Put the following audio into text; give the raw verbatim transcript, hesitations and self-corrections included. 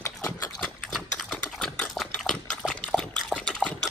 (no speech)